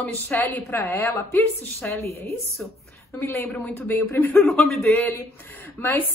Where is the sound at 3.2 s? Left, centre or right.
Left.